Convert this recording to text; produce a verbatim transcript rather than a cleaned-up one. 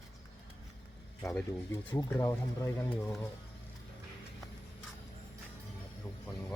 เราไปดู YouTube เราทำอะไรกันอยู่ ลุงพล